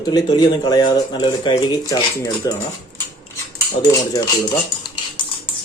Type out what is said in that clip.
വെളുത്തുള്ളി തൊലിയൊന്നും കളയാതെ നല്ലപോലെ കഴുകി ചതച്ചിങ്ങ് എടുത്തതാണ്. അതും അങ്ങോട്ട് ചേർത്ത് കൊടുക്കാം.